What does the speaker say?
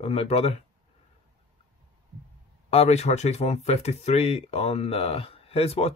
On my brother. Average heart rate 153 on his watch.